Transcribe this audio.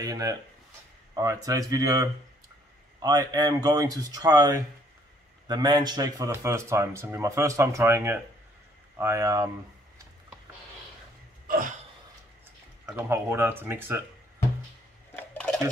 In it. Alright, today's video, I am going to try the Manshake for the first time. It's gonna be my first time trying it. I got my water to mix it.